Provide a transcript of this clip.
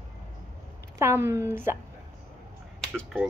Thumbs up. Just pause.